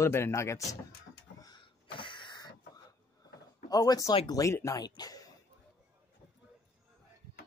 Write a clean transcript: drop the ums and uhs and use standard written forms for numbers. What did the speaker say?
Little bit of nuggets. Oh, it's like late at night.